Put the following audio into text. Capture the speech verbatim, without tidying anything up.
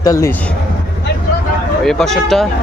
পঁয়তাল্লিশ। এ পাশেরটা।